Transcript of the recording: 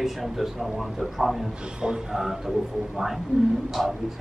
Patient does not want the prominent double fold line. We